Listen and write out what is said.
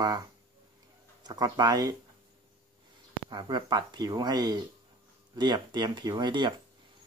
สกอตไบรท์ เพื่อปัดผิวให้ เรียบเตรียมผิวให้เรียบ